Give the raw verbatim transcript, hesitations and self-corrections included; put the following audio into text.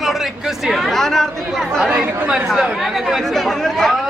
Request ചെയ്യാം. സ്ഥാനാർത്ഥി. അത് എനിക്ക് മനസ്സിലാവും, ഞങ്ങൾക്ക് മനസ്സിലാവും.